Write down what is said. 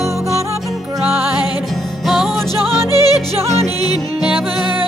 Got up and cried, "Oh, Johnny, Johnny, never.